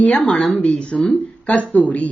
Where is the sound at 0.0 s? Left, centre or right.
Left.